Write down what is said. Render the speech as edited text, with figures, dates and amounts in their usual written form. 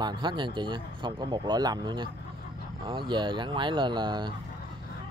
Lành hết nha anh chị nha, không có một lỗi lầm nữa nha. Đó, về gắn máy lên là.